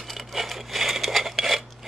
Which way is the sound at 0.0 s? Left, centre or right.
Centre.